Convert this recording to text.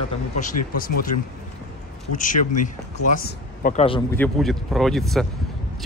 Мы пошли посмотрим учебный класс. Покажем, где будет проводиться.